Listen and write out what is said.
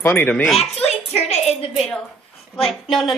Funny to me. Actually, turn it in the middle. Like, no.